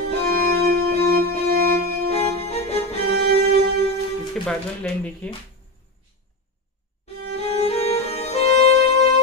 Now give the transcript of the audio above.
इसके बाद वाली लाइन देखिए।